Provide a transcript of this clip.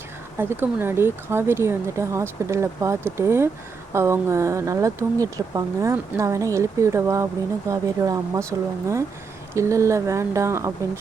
அதுக்கு முன்னாடி காவேரியை வந்துட்டு ஹாஸ்பிட்டலில் பார்த்துட்டு அவங்க நல்லா தூங்கிட்டுருப்பாங்க. நான் வேணால் எழுப்பி விடவா அப்படின்னு காவேரியோட அம்மா சொல்லுவாங்க. இல்லை இல்லை வேண்டாம் அப்படின்னு.